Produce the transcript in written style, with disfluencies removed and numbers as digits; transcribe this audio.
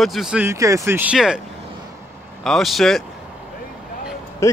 What you see? You can't see shit. Oh shit. He